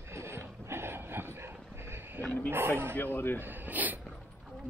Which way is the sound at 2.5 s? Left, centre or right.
Right.